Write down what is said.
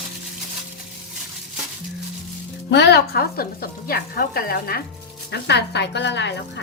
เมื่อเราเคล้าส่วนผสมทุกอย่างเข้ากันแล้วนะ น้ำตาลทรายก็ละลายแล้วค่ะ